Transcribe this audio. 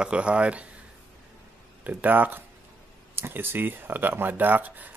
I could hide the dock. You see, I got my dock.